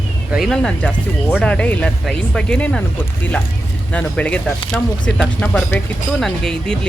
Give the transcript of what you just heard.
ಟ್ರೈನಲ್ಲಿ ನಾನು ಜಾಸ್ತಿ ಓಡಾಡೇ ಇಲ್ಲ. ಟ್ರೈನ್ ಬಗ್ಗೆನೇ ನನಗೆ ಗೊತ್ತಿಲ್ಲ. ನಾನು ಬೆಳಗ್ಗೆ ದರ್ಶನ ಮುಗಿಸಿ ತಕ್ಷಣ ಬರಬೇಕಿತ್ತು, ನನಗೆ ಇದಿರಲಿಲ್ಲ.